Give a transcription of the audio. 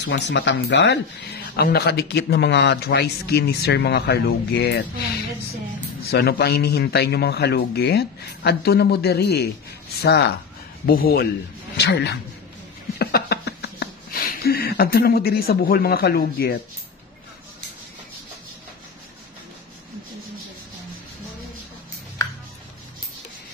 Once matanggal ang nakadikit na mga dry skin ni sir, mga kalugit. So ano pa ang hinihintay nyo, mga kalugit? Adto na mo diri sa Bohol. Char lang. Adto na mo diri sa Bohol, mga kalugit.